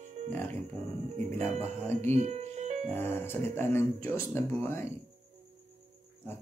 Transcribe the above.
Na aking pong ibinabahagi na salita ng Diyos na buhay. At